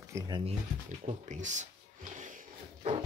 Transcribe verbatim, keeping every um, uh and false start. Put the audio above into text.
Porque já nem, nem compensa.